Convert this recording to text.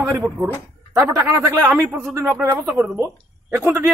Report করুন, তারপর টাকা না থাকলে আমি পরশু দিন আপনার ব্যবস্থা করে দেবো। এখন তো।